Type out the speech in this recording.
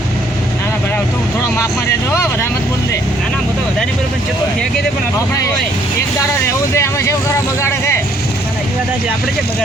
ના ના, બરાબર, તું થોડો માપમાં રહેજો હો, વધારે મત બોલ દે. ના ના, હું તો વધારે બોલું, પણ ચેટલું ફેંકી દે પણ આટલું આપણે હોય. એક દાડો રહેવું છે, એમાં શું કરો બગાડે છે? ના ના, એ વાત સાચી. આપણે છે.